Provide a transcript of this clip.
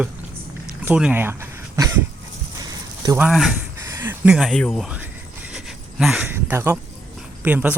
พูดยังไงอ่ะ ถือว่า เหนื่อยอยู่ นะ แต่ก็ เปลี่ยนประส